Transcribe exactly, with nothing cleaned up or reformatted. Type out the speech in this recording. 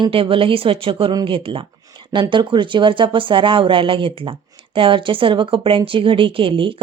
टेबलही स्वच्छ करून घेतला. नंतर खुर्चीवरचा पसारा आवरायला घेतला. त्यावरच्या सर्व कपड्यांची घडी केली.